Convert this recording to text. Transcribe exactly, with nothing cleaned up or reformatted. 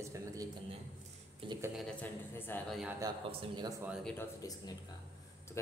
इस पर हमें क्लिक करना है। क्लिक करने के बाद ऐसा इंटरफेस आएगा और यहाँ पे आपको ऑप्शन मिलेगा फॉरगेट और डिस्कनेक्ट का। तो।